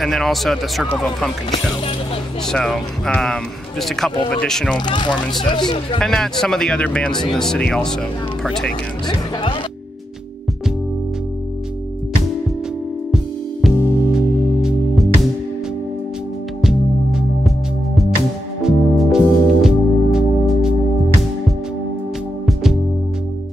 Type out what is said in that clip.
And then also at the Circleville Pumpkin Show. So just a couple of additional performances, and that some of the other bands in the city also partake in. So.